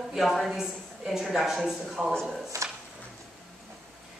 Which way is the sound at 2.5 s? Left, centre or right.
Right.